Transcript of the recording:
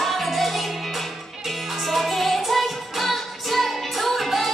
Holiday, so I can take my shirt to the bank.